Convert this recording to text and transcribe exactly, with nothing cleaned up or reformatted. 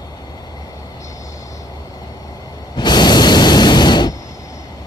(no speech)